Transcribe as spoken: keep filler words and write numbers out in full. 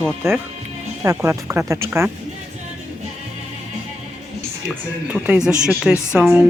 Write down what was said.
Złotych. To akurat w krateczkę. Tutaj zeszyty są.